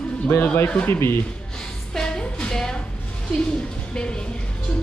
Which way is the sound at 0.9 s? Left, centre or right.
Left.